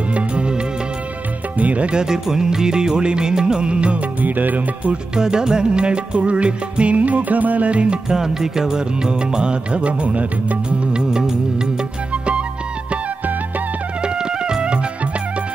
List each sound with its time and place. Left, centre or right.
0.1 s music: right
1.6 s speech: right
1.9 s music: centre
4.2 s music: right
4.8 s music: right
8.1 s music: centre; by 10.8 s right
10.9 s music: right
12.1 s flute: right
14.0 s music: right